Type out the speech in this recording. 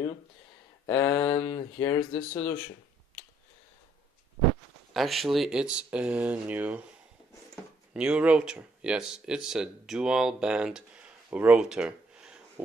And here's the solution. Actually, it's a new router. Yes, it's a dual band router.